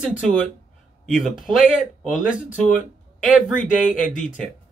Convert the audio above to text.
Listen to it, either play it or listen to it every day at DTEC.